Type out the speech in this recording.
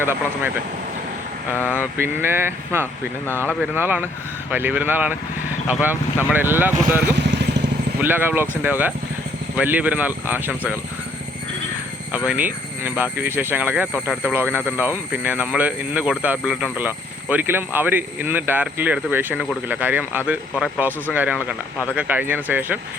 തപ്പണ സമയത്ത്. പിന്നെ നാളെ പെരുന്നാളാണ്, വലിയ പെരുന്നാളാണ്. അപ്പം നമ്മുടെ എല്ലാ കൂട്ടുകാർക്കും മുല്ലാക്ക വ്ളോഗ്സിന്റെ ഒക്കെ വലിയ പെരുന്നാൾ ആശംസകൾ. അപ്പോൾ ഇനി ബാക്കി വിശേഷങ്ങളൊക്കെ തൊട്ടടുത്ത വ്ളോഗിനകത്തുണ്ടാവും. പിന്നെ നമ്മൾ ഇന്ന് കൊടുത്ത ആ ബ്ലഡ് ഉണ്ടല്ലോ, ഒരിക്കലും അവർ ഇന്ന് ഡയറക്റ്റ്ലി എടുത്ത് പേഷ്യൻറ്റിന് കൊടുക്കില്ല. കാര്യം അത് കുറേ പ്രോസസ്സും കാര്യങ്ങളൊക്കെ ഉണ്ട്. അപ്പോൾ അതൊക്കെ കഴിഞ്ഞതിന് ശേഷം.